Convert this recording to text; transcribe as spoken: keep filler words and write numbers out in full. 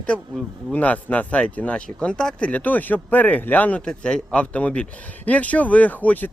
У нас на сайті наші контакти для того, щоб переглянути цей автомобіль. Якщо ви хочете.